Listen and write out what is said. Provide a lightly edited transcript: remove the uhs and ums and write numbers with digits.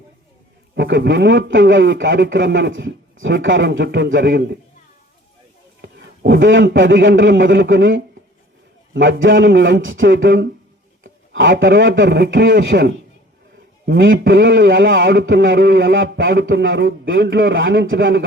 ఒక వినూత్నంగా ఈ కార్యక్రమాన్ని స్వీకారం చుట్టడం జరిగింది. ఉదయం 10 గంటలు మొదలుకొని మధ్యాహ్నం లంచ్ చేయటం, ఆ తర్వాత రిక్రియేషన్, మీ పిల్లలు ఎలా ఆడుతున్నారు, ఎలా పాడుతున్నారు, దేంట్లో రాణించడానికి.